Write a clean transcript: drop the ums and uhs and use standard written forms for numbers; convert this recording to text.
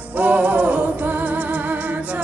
O.